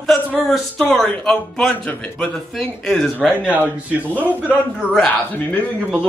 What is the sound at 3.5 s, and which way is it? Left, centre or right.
Speech, right.